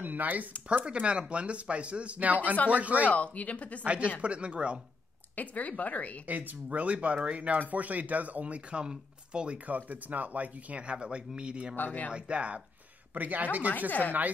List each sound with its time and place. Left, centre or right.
0.0 s a sound: right
0.7 s speech: right
3.1 s speech: left
3.8 s speech: right
5.3 s speech: left
6.2 s speech: right
9.7 s speech: right
11.7 s speech: left
12.1 s speech: right
13.1 s speech: right
13.7 s speech: left